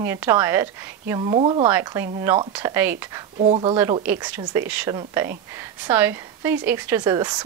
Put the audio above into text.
Your diet, you're more likely not to eat all the little extras that you shouldn't be. So these extras are the